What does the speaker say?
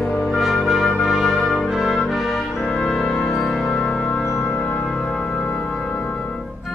(no speech)